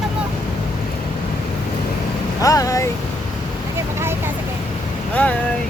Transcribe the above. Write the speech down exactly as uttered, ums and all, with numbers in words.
Hi! Sige, mag-hi ka, sige. Hi!